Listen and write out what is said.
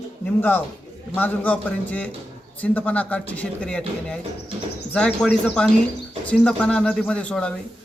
निमगाव, माजलगावपर्यंतचे सिंदफणा काठचे शेतकरी या ठिकाणी आहेत. जायकवाडीचं पाणी सिंदफणा नदीमध्ये सोडावे.